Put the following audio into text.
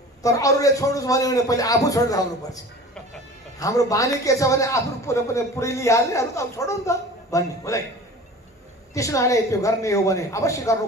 तर अरूले छोड्नुहोस् भन्यो भने पहिले आफू छोडेर आउनुपर्छ। हाम्रो बानी के छ भने आफू पुरै पुरै लिइहाल्ने, अरू त अब छोडौँ नि त भन्ने हुँदैन। त्यसो हुनाले त्यो गर्ने हो भने अवश्य गर्नु।